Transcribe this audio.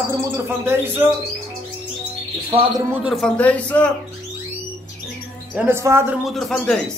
Vader, moeder van deze. Is vader, moeder van deze. En is vader, moeder van deze.